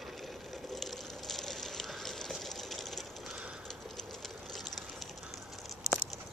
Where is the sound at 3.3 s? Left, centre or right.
Centre.